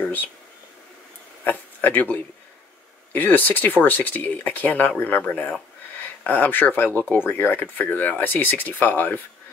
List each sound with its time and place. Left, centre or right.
1.4 s a man's voice: left